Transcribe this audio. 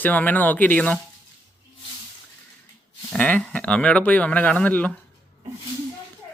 മമ്മേനെ നോക്കിയിരിക്കുന്നു. Mummy എവിടെ പോയി? മമ്മനെ കാണുന്നില്ലല്ലോ.